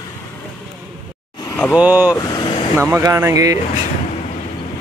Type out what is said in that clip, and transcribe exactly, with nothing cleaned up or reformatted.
അപ്പോൾ നമുക്കാണെങ്കിൽ.